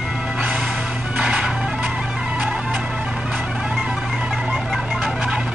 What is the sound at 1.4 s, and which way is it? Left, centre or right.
Music, centre.